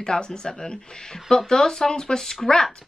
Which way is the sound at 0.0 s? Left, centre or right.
Centre.